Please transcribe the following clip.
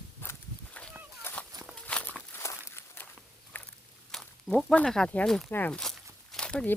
บกเบิดละค่ะแถวนี้น้ำพอดี